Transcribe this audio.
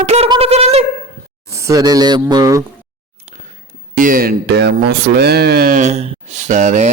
మాట్లాడుకుంటూ తినండి. సరేలే అమ్మా. ఏంటే ముసలే? సరే.